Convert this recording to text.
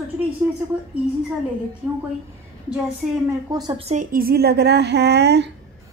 सोच रही इसी में से कोई इजी सा ले लेती हूँ कोई, जैसे मेरे को सबसे इजी लग रहा है।